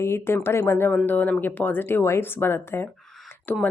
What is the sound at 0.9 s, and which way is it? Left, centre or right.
Speech, left.